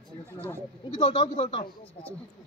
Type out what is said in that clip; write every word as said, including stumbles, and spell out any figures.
Kitol tao, kitol tao.